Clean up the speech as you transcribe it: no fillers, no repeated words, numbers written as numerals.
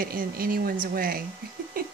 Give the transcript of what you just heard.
In anyone's way.